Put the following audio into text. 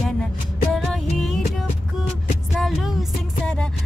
Kalau hidupku selalu sengsara.